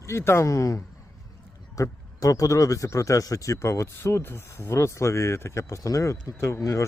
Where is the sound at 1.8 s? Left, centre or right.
Left.